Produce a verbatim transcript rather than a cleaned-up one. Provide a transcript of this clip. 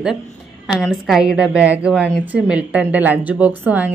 അങ്ങനെ സ്കൈയുടെ ബാഗ് വാങ്ങിച്ച് മിൽട്ടന്റെ lunch box വാങ്ങി.